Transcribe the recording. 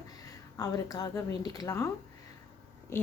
அவருக்காக வேண்டிக்கலாம்.